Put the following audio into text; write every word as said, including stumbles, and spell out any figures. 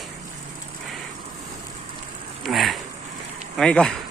May ko.